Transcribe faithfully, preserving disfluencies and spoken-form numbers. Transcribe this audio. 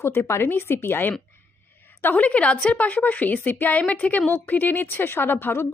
হতে পারেনি সিপিআইএম। তাহলে কি রাজ্যের পাশাপাশি সিপিআইএম এর থেকে মুখ ফিরিয়ে নিচ্ছে সারা ভারত?